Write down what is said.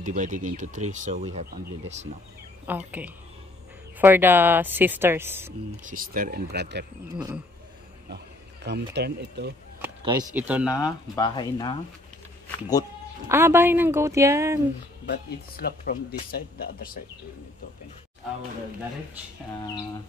Divided into three, so we have only less now. Okay. For the sisters. Sister and brother. Oh, come turn ito. Guys, ito na bahay na goat. Ah, bahay ng goat yan. But it's locked from this side, the other side we need to open. Our garage.